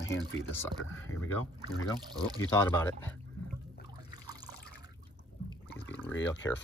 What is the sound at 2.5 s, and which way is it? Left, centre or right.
Speech, centre.